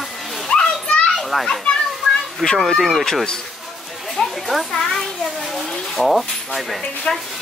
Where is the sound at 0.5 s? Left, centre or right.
Left.